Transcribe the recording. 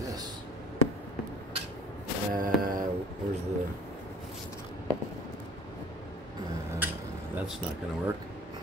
This. Where's the... That's not going to work.